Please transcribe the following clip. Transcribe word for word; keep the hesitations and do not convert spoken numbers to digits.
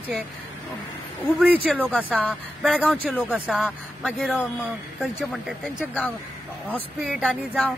हुबळीचे लोक आसा, बेळगांवचे लोक आसा, मागीर खंयचे म्हणटा तेंचे गांव हॉस्पीट आनी जावं.